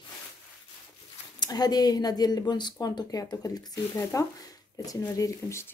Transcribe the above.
هذه هنا ديال ال Buon sconto، كيعطوك هذا الكتيب هذا، بلاتي نوري لكم. شتي.